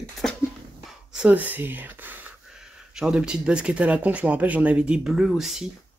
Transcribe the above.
Ça, c'est genre de petites baskets à la con. Je me rappelle, j'en avais des bleus aussi.